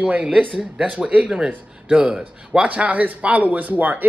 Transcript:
You ain't listen. That's what ignorance does. Watch how his followers who are